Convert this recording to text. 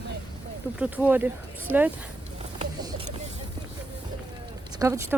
Добротворі. Представляєте? Цікаво, чи там.